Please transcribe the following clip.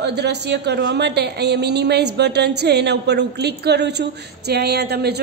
અદ્રશ્ય કરવા માટે અહીંયા મિનિમાઇઝ બટન છે, એના ઉપર હું ક્લિક કરું છું, જે અહીંયા તમે.